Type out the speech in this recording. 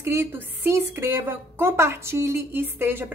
Inscrito, se inscreva, compartilhe e esteja